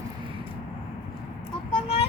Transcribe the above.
Papa nga.